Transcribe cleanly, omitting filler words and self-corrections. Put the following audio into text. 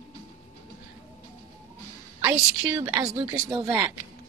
Ice Cube as Lucas Novak.